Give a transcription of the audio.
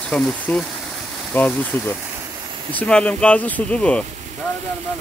Çıxan bu su qazlı sudur. İsim müəllim, qazlı sudur bu. Bəli, bəli, müəllim.